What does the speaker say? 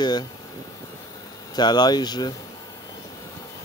Qu'allège.